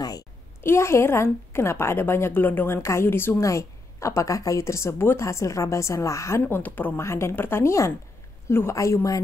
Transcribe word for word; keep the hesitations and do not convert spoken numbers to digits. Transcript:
Ia heran kenapa ada banyak gelondongan kayu di sungai. Apakah kayu tersebut hasil rabasan lahan untuk perumahan dan pertanian? Luh Ayu.